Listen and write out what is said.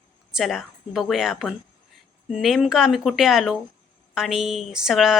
चला बघूया आपण नेमकं आम्ही कुठे आलो आणि सगळा.